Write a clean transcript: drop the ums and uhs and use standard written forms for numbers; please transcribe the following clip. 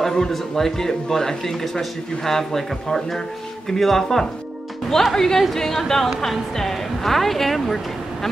Everyone doesn't like it, but I think especially if you have like a partner, it can be a lot of fun. What are you guys doing on Valentine's Day? I am working. I'm